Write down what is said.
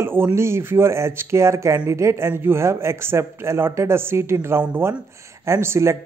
Only if you are HKR candidate and you have allotted a seat in round 1 and select.